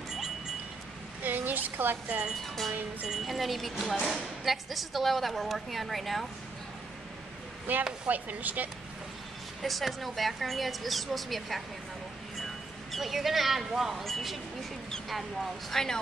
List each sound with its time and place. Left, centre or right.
1.2 s a sound: right
2.0 s speech: right
2.4 s speech: centre
7.7 s speech: right
9.6 s speech: centre
12.9 s speech: centre